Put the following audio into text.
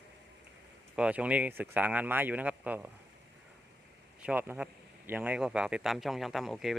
ก็ช่วงนี้ศึกษางานไม้อยู่นะครับ ก็ ชอบนะครับ ยังไงก็ฝากติดตามช่องช่างตั้มโอเค